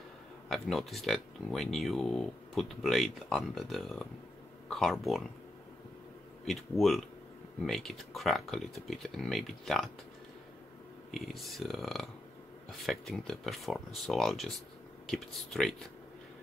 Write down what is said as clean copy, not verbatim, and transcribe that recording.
I've noticed that when you put the blade under the carbon, it will make it crack a little bit, and maybe that is affecting the performance. So I'll just keep it straight.